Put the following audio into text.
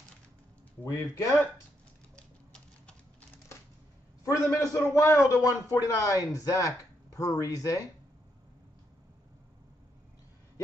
We've got, for the Minnesota Wild, a 149, Zach Parise.